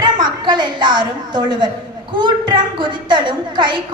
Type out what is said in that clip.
மக்கள் எல்லாரும் தொழுவர். கூற்றம் குதித்தலும் கை.